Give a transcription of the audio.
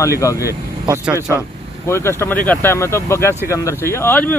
लिखा के। अच्छा। कोई कस्टमर ही कहता है मैं तो बगैर सिकंदर चाहिए, आज भी।